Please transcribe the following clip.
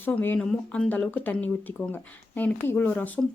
வேணுமோ அந்த அளவுக்கு தண்ணி ஊற்றிக்கோங்க. நான் எனக்கு இவ்வளோ ரசம்.